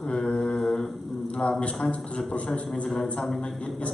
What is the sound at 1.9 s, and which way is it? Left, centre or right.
Speech, left.